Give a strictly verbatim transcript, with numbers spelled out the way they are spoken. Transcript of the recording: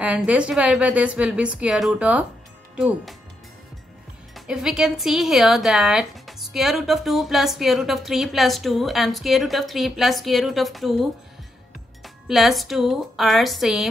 And this divided by this will be square root of two. If we can see here that square root of two plus square root of three plus two and square root of three plus square root of two plus two are same.